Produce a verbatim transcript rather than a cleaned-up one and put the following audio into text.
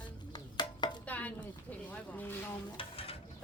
ตาลเข่งไว้บ่ มีนมแล้ว